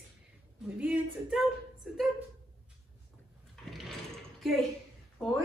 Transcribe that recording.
Muy bien, sit down, sit down. Ok, hoy.